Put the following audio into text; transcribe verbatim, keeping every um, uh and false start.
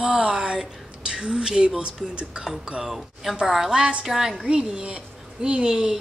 Part, two tablespoons of cocoa. And for our last dry ingredient, we need